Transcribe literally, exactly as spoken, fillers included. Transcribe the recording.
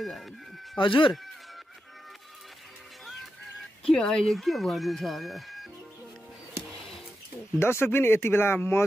हजुर। के अहिले के भन्नु छ र? दर्शकबिन, यति बेला म।